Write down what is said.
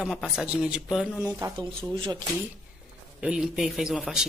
Uma passadinha de pano, não tá tão sujo aqui. Eu limpei, fiz uma faxina.